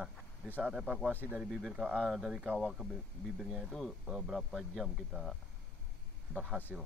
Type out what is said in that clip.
Di saat evakuasi dari kawah ke bibirnya itu berapa jam kita berhasil?